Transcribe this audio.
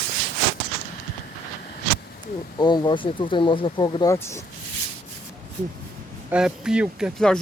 O, właśnie tutaj można pograć piłkę.